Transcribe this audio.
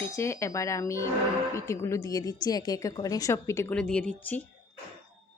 এবার আমি পিঠেগুলো দিয়ে দিচ্ছি, একে একে করে সব পিঠেগুলো দিয়ে দিচ্ছি।